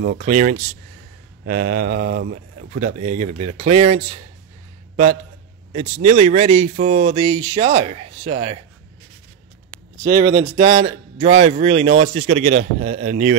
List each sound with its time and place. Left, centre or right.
0.0 s a man's voice: right
6.0 s a man's voice: right
10.0 s a man's voice: centre